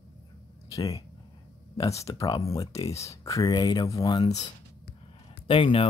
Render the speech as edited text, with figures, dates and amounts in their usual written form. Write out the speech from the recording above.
See, that's the problem with these creative ones. They know.